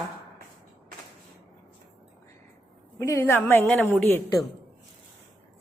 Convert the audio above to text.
ഇവിടെ ഇരുന്ന് അമ്മ എങ്ങനെ മുടി കെട്ടും?